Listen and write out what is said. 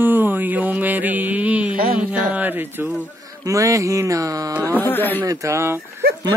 यूं मेरी आरज़ू, मैं ही नादान था।